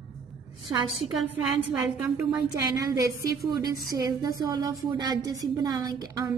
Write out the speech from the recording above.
ست شری اکال friends, welcome to my channel Desi Food is save the soul of food. اج اسیں بناواں گے۔